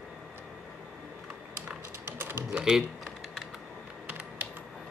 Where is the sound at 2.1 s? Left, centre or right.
Right.